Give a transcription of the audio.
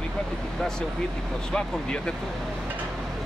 Prihvatiti da se u biti po svakom djetetu.